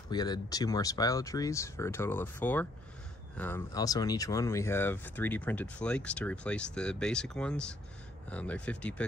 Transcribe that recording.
We added two more spiral trees for a total of four. Also in each one we have 3D printed flakes to replace the basic ones. They're 50